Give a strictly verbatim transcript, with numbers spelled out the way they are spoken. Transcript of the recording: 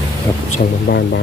ครับช่องบ้านบ้าน